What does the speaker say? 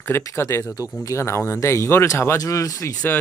그래픽카드에서도 공기가 나오는데 이거를 잡아줄 수 있어야.